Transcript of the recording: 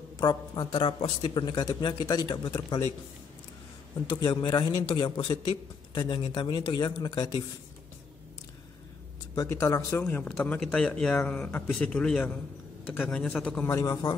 Probe antara positif dan negatifnya kita tidak boleh terbalik. Untuk yang merah ini untuk yang positif dan yang hitam ini untuk yang negatif. Coba kita langsung, yang pertama kita yang ABC dulu yang tegangannya 1,5 volt.